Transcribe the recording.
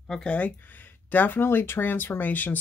Okay? Definitely transformation.